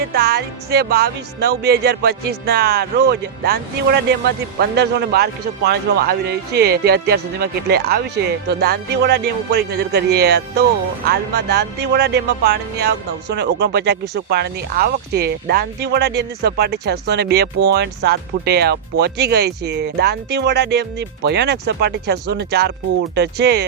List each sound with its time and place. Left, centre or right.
0.1 s a man's voice: right